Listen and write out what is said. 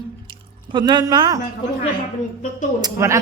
คนแน่นมาก คนกรุงเทพมาเป็นรถตู้ วัน